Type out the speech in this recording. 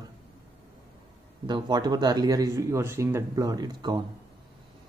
The whatever the earlier is you are seeing that blur, it's gone.